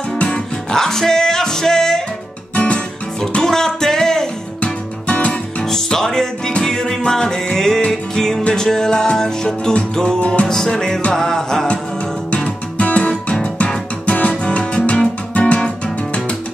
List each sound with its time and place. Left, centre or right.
0.7 s music: centre
2.5 s music: left
3.4 s music: centre
5.0 s music: left
5.7 s music: centre
10.2 s music: left
10.5 s music: centre
12.7 s music: left
15.3 s guitar: left